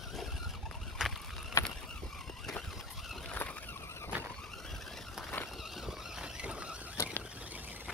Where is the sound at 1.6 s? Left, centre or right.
Left.